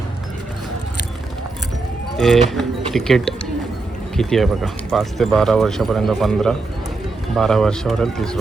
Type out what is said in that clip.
ते तिकीट किती आहे बघा, 5 ते 12 वर्षापर्यंत 15, 12 वर्षावरील 30.